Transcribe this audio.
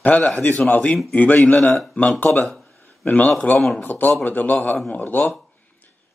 هذا حديث عظيم يبين لنا منقبة من مناقب عمر بن الخطاب رضي الله عنه وأرضاه.